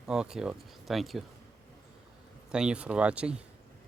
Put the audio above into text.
Okay, thank you for watching.